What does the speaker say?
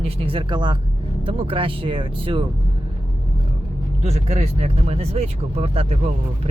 Зовнішніх зеркалах. Тому краще цю дуже корисну, як на мене, звичку повертати голову.